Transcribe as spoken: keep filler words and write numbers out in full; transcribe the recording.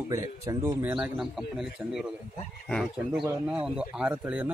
ಬೆಳೆ ಚೆಂಡು ಮೇನಾಗಿ ನಮ್ಮ ಕಂಪನಿಯಲ್ಲಿ ಚೆಂಡು ಇರೋದ್ರಿಂದ ನಾವು ಚೆಂಡುಗಳನ್ನ ಒಂದು ಆರು ತಳಿಯನ್ನ.